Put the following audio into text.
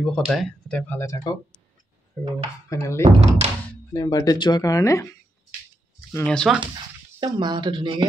সদায় যাতে ভালে থাকক। আৰু ফাইনেলি মানে বাৰ্থডেত যোৱাৰ কাৰণে চোৱা, একদম মাহঁতে ধুনীয়াকৈ।